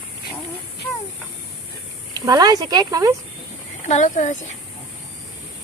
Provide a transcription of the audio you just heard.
ভালো হয়েছে কেক না? বেশ ভালো তো হয়েছে।